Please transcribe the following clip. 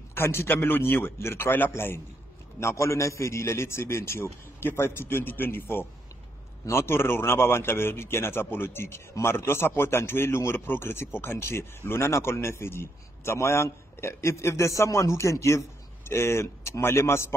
Country tlamehile o nyiwe le re tlwaela blind. Nako ya lona e fedile, le tsebe ntho eo. Ke 5 to 2024. Not hore rona ba bang tlabe re di kena tsa politiki, mara re tlo support-a ntho e leng hore progressive for country. Lona nako ya lona e fedile. Tsamayang. If there's someone who can give Malema.